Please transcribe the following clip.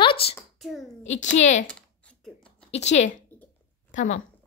Kaç? 2. 2. Tamam.